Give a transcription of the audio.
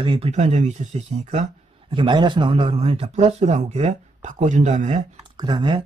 나중에 불편한 점이 있을 수 있으니까 이렇게 마이너스 나온다 그러면 일단 플러스 나오게 바꿔준 다음에 그 다음에.